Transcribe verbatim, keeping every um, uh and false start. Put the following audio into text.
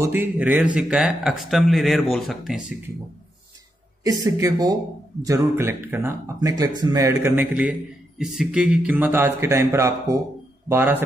बहुत ही रेयर सिक्का है, एक्सट्रीमली रेयर बोल सकते हैं इस सिक्के को। इस सिक्के को जरूर कलेक्ट करना अपने कलेक्शन में ऐड करने के लिए। इस सिक्के की कीमत आज के टाइम पर आपको बारह से।